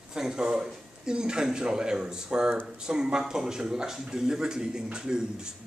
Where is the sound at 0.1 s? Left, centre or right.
Centre.